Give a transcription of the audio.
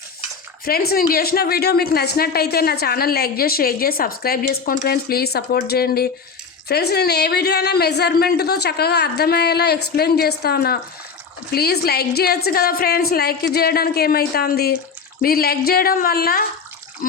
Friends, నేను చేసిన video మీకు నచ్చినట్టయితే నా ఛానల్ లైక్ చేసి, షేర్ చేసి, సబ్స్క్రైబ్ చేసుకోండి friends. Please support చేయండి ఫ్రెండ్స్. నేను ఏ వీడియో అయినా మెజర్మెంట్తో చక్కగా అర్థమయ్యేలా ఎక్స్ప్లెయిన్ చేస్తాను. ప్లీజ్ లైక్ చేయొచ్చు కదా ఫ్రెండ్స్. లైక్ చేయడానికి ఏమవుతుంది? మీరు లైక్ చేయడం వల్ల.